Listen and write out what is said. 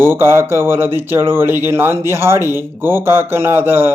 ಗೋಕಾಕ ವರದಿ ಚಳವಳಿಗೆ ನಾಂದಿ ಹಾಡಿ ಗೋಕಾಕನಾದ.